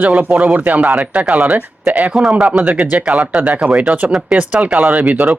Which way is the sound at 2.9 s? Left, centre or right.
Right.